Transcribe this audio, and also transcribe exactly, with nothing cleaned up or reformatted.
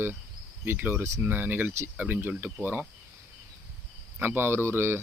வீட்டில் ஒரு சின்ன நிகழ்ச்சி அப்படின்னு சொல்லிட்டு போகிறோம். அப்போ அவர் ஒரு.